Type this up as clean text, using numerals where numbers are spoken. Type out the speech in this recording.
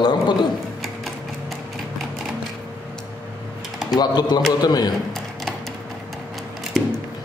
Lâmpada. O lado da lâmpada também, ó.